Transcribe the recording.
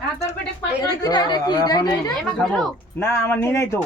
তো এখন খাবো। না, আমার নিয়ে নাই তো।